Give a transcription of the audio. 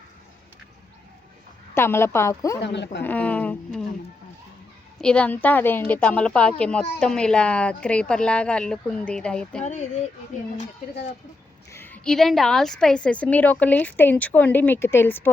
తమలపాకు. ఇదంతా అదే అండి, తమలపాకే మొత్తం ఇలా క్రీపర్ లాగా అల్లుకుంది ఇదైతే. ఇదండి ఆల్ స్పైసెస్. మీరు ఒక లీఫ్ తెంచుకోండి, మీకు తెలిసిపో.